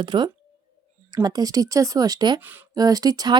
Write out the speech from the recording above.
ಮತ್ತು ಸ್ಟಿಚ್ಚಸ್ಸು ಅಷ್ಟೇ, ಸ್ಟಿಚ್.